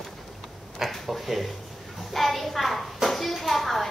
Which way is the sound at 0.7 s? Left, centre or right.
Centre.